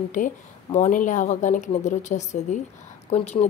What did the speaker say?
అంటే మార్నింగ్ లేవగానే నిద్ర వచ్చేస్తుంది. కొంచెం.